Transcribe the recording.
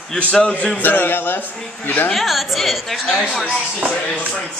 You're so zoomed up. Is that all you got left? You done? Yeah, that's it. There's no more.